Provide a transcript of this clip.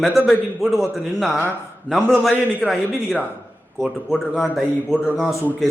மெத்தபேட்டின் போட்டு ஒருத்தன் நின்னா நம்மள மாதிரியே நிற்கிறான். எப்படி நிற்கிறான்? கோட்டு போட்டிருக்கான், டை போட்டிருக்கான், சூட் கேஸ்.